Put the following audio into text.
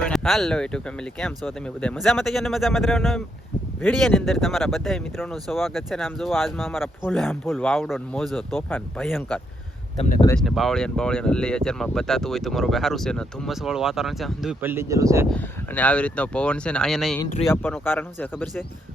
હાલો YouTube family, કેમ છો તમે બધા? મજામાં થઈ ગયા ને? મજામાં જ રહેવાનું. વિડીયાની અંદર તમારા બધા મિત્રોનું સ્વાગત છે ને આમ જુઓ, આજમાં અમારા ફૂલ આમ ફૂલ વાવડો ને મોજો તોફાન ભયંકર. તમને કદાચ ને બાવળિયા ને બાવળિયા અલ્લે અત્યારમાં બતાતું હોય તો મારો ભાઈ સારું છે ને. ધુમ્મસવાળું વાતાવરણ છે, હંધુય પલળી ગયેલું છે અને આવી રીતનો પવન છે ને. અહીંયા નહીં ઇન્ટરવ્યુ આપવાનું કારણ શું છે ખબર છે?